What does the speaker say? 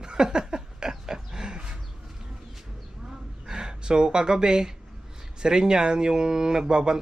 So kagabi, si Renyan yung nagbabantay.